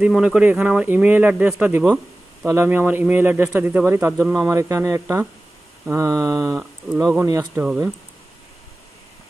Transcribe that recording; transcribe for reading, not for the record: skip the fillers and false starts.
মনে করি এখানে আমার ইমেল অ্যাড্রেসটা দিব, তাহলে আমি আমার ইমেল অ্যাড্রেসটা দিতে পারি। তার জন্য আমার এখানে একটা লোগো নিয়ে আসতে হবে।